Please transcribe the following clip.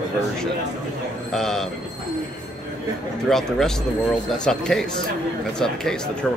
Version. Throughout the rest of the world, that's not the case. That's not the case. The Turbo